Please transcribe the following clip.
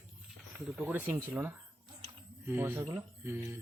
দুটো করে সিম ছিল না কুয়াশাগুলো? হুম।